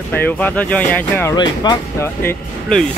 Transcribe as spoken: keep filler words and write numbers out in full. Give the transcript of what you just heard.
北发车将沿线的瑞芳的绿。